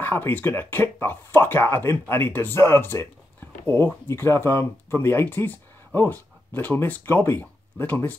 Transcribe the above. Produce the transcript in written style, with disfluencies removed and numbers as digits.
Happy's gonna kick the fuck out of him and he deserves it. Or you could have, from the 80s, oh, Little Miss Gobby. Little Miss